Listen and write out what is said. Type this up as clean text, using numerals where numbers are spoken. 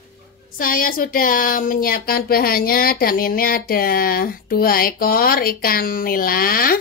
Saya sudah menyiapkan bahannya dan ini ada 2 ekor ikan nila.